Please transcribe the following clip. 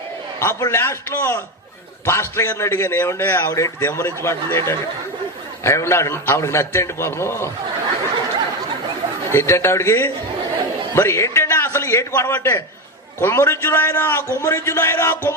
అప్పుడు లాస్ట్లో పాస్టర్ గారిని అడిగాను, ఏమంటే ఆవిడేంటి దెమ్మరించమంటుంది ఏంటంటే, ఏమన్నా ఆవిడకి నచ్చండి పాపం. ఏంటంటే ఆవిడకి మరి ఏంటంటే అసలు ఏంటి గొడవ అంటే, కుమ్మరించు నాయనా, కుమ్మరించు నాయనా.